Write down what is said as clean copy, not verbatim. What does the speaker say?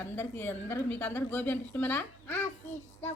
అందరికి మీకు అందరికి గోబీ అంటే ఇష్టమేనా? ఇష్టం.